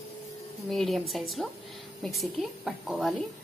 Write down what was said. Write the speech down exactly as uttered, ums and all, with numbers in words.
Medium సైజులో మిక్సీకి పట్టుకోవాలి.